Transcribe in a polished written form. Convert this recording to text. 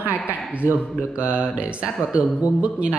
Hai cạnh giường được để sát vào tường vuông vức như này.